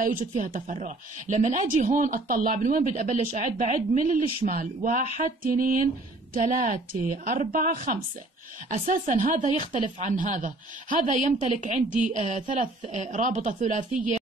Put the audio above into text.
يوجد فيها تفرع. لما أجي هون أطلع من وين بدي أبلش أعد؟ بعد من الشمال، 1 2 3 4 5. أساسا هذا يختلف عن هذا، هذا يمتلك عندي ثلاث رابطة ثلاثية.